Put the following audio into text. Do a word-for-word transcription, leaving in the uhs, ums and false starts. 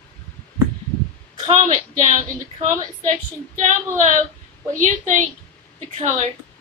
Comment down in the comment section down below what you think the color.